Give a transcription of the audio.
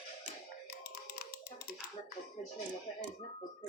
Cactus. Netbook.